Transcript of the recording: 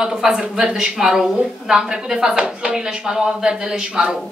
O fază cu verde și cu marou, dar am trecut de faza cu florile și m-am luat verdele și marou.